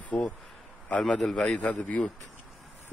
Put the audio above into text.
على المدى البعيد هذه بيوت.